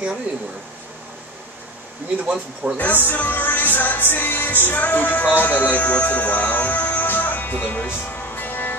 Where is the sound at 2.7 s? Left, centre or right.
Left.